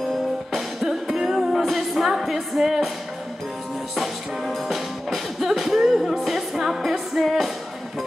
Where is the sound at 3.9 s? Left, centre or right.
Centre.